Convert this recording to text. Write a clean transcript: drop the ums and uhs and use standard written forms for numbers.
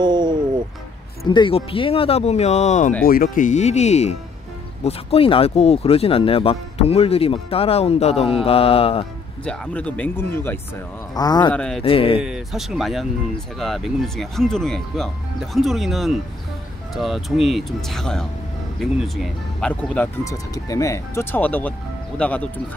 근데 이거 비행하다 보면 네. 뭐 이렇게 일이 뭐 사건이 나고 그러진 않나요? 막 동물들이 막 따라온다던가. 이제 아무래도 맹금류가 있어요. 우리나라에 제일 서식을 많이 하는 새가 맹금류 중에 황조롱이가 있고요. 근데 황조롱이는 저 종이 좀 작아요. 맹금류 중에 마르코보다 덩치가 작기 때문에 쫓아오다가도 좀.